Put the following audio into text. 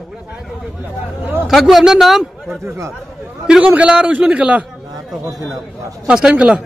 কাকু, আপনার নাম? এরকম খেলা আর অইছিল নি খেলা? না, তো করছি না। ফার্স্ট টাইম খেলা।